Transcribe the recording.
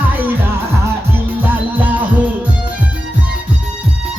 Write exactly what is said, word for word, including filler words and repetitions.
ইলাহা ইল্লাল্লাহু।